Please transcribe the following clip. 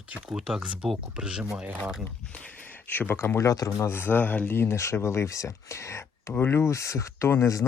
Тільки так збоку прижимає гарно, щоб акумулятор у нас взагалі не шевелився. Плюс, хто не знає,